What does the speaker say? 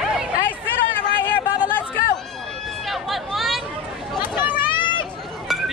Hey, sit on it right here, Bubba. Let's go. Let's go, 1-1. Let's go, Ray!